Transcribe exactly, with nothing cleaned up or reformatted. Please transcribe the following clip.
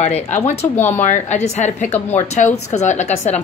I went to Walmart. I just had to pick up more totes because, I, like I said, I'm